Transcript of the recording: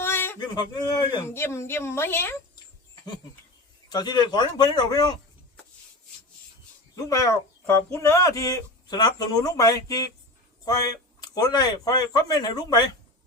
ย ยิ้มหักเลย ยิ้มยิ้มบ่แฮง แต่ที่เด็กขอเพิ่นดอกพี่น้อง ลุงใบขอบคุณนะที่สนับสนุนลุงใบที่ คอยกดไลค์คอยคอมเมนต์ให้ลุงใบ